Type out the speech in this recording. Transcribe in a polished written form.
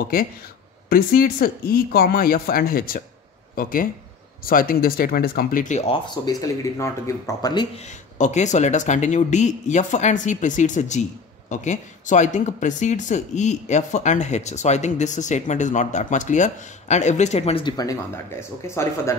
Okay, precedes E comma F and H. Okay, so I think this statement is completely off. So basically he did not give properly. Okay, so let us continue. D, F and C precedes G. Okay, so I think precedes E, F and H. So I think this statement is not that much clear, and every statement is depending on that, guys. Okay, sorry for that.